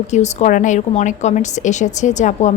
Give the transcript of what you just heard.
Use করে না, এরকম অনেক কমেন্টস এসেছে যে আপু।